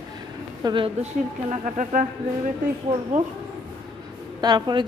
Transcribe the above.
তবে রোদসীর কেনাকাটাটা রেলওয়েতেই করব, তারপরে।